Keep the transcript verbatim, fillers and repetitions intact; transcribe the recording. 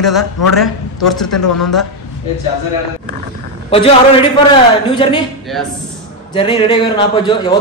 ಅದ ನೋಡ್ರಿ, ತೋರಿಸ್ತಿರ್ತೇನೆ ರೀ ಒಂದೊಂದ. Pajju, are ready for new journey? Yes. Journey ready ಆಗ್ಯಾರ ನಾ ಪಜ್ಜು. ಯಾವತ್ತು.